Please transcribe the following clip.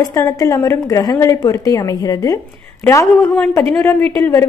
ஸ்தானத்தில் அமரும் கிரகங்களை பொறுத்தே அமைகிறது. ராகு பகவான் 11ஆம் வீட்டில்.